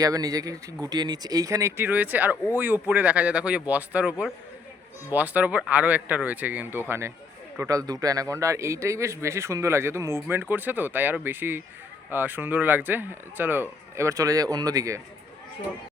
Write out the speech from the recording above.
কীভাবে নিজেকে ঠিক গুটিয়ে নিচ্ছে। এইখানে একটি রয়েছে, আর ওই ওপরে দেখা যায়, দেখো যে বস্তার ওপর আরও একটা রয়েছে কিন্তু ওখানে। টোটাল দুটো অ্যানাকোন্ডা। আর এইটাই বেশ বেশি সুন্দর লাগছে, যেহেতু মুভমেন্ট করছে তো তাই আরও বেশি সুন্দর লাগছে। চলো এবার চলে যাই অন্যদিকে।